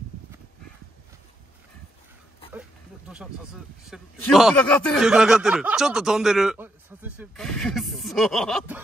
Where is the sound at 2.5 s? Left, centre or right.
Centre.